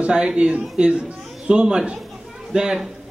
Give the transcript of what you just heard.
Society is so much that